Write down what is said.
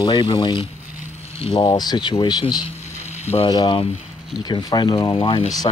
Labeling law situations, but you can find it online at.